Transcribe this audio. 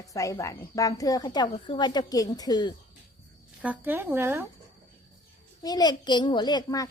ใส่บาทนี่บางเทื่อเขาเจ้าก็คือว่าเจ้าเก่งถือ ก็แกล้งแล้ว มีเลขเก่งหัวเลขมาก